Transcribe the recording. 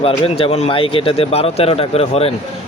পারবেন। যেমন মাইক এটাতে 12-13টা করে হরেন।